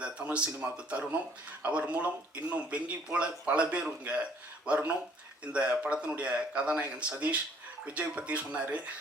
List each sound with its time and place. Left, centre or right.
0.0 s a man's voice: centre